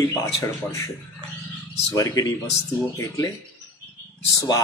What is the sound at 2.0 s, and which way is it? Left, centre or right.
Speech, left.